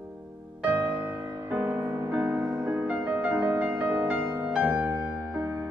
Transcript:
(no speech)